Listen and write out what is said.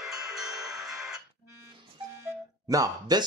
Now, this